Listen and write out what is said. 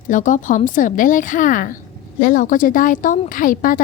แล้วก็พร้อมเสิร์ฟได้เลยค่ะ และเราก็จะได้ต้มไข่ปลาตะ